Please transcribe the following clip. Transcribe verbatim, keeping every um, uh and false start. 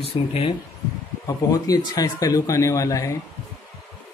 Suit है और बहुत ही अच्छा इसका लुक आने वाला है।